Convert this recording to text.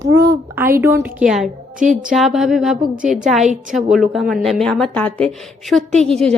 পুরো I don't care, যে যা ভাবে ভাবুক, যে যা ইচ্ছা বলুক আমার নামে, আমার তাতে সত্যিই কিছু।